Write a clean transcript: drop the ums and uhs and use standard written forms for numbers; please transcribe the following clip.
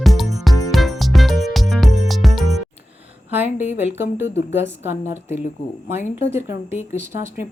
Hi అండి, welcome to Durga's corner Telugu. మా ఇంట్లో జరిగినటువంటి కృష్ణాష్టమి.